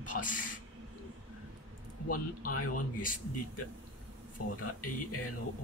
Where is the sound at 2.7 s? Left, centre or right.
Left.